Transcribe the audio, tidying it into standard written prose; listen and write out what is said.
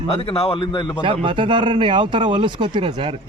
ಅದಕ್ಕೆ ನಾವು ಅಲ್ಲಿಂದ ಇಲ್ಲಿ ಬಂದ. ಮತದಾರರನ್ನ ಯಾವ ತರ ಒಲಿಸ್ಕೋತೀರಾ ಸರ್?